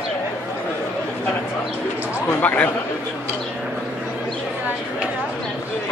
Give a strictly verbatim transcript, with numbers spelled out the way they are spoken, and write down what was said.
It's coming back now.